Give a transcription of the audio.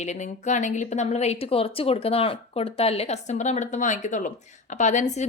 നിങ്ങൾക്കാണെങ്കിൽ ഇപ്പം നമ്മൾ റേറ്റ് കുറച്ച് കൊടുത്താലേ കസ്റ്റമർ നമ്മുടെ അടുത്ത് വാങ്ങിക്കത്തുള്ളൂ. അപ്പോൾ അതനുസരിച്ച്.